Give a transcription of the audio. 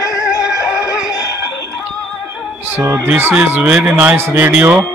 So this is very nice radio.